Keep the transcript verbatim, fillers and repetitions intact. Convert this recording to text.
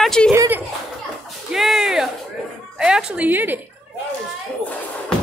Actually hit it. Yeah! I actually hit it. That was cool.